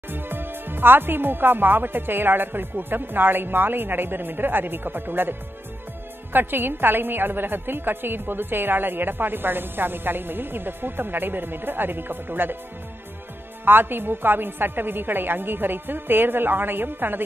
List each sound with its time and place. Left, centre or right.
0.1 s a woman's voice: right
6.3 s a woman's voice: right
13.7 s a woman's voice: right